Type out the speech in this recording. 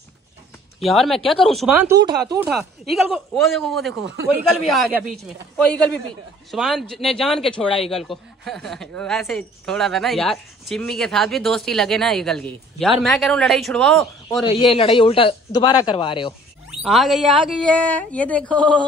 यार मैं क्या करूं सुभान, तू उठा, तू उठा ईगल को। वो देखो, वो देखो, वो ईगल भी आ गया बीच में, वो ईगल भी सुभान ने जान के छोड़ा ईगल को। वैसे थोड़ा सा ना यार चिम्मी के साथ भी दोस्ती लगे ना ईगल की। यार मैं कह रहा हूँ लड़ाई छुड़वाओ और ये लड़ाई उल्टा दोबारा करवा रहे हो। आ गई है, आ गई है, ये देखो।